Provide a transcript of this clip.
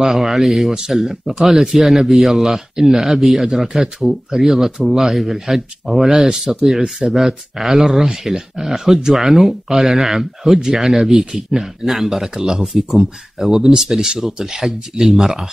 الله عليه وسلم، فقالت: يا نبي الله، إن أبي أدركته فريضة الله في الحج وهو لا يستطيع الثبات على الراحلة، أحج عنه؟ قال: نعم، حج عن أبيك. نعم. نعم، بارك الله فيكم. وبالنسبة لشروط الحج للمرأة.